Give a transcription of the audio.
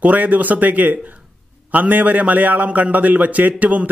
കുറേ ദിവസത്തേക്ക് അന്നേ വരെ മലയാളം കണ്ടതിൽ വച്ച് ഏറ്റവും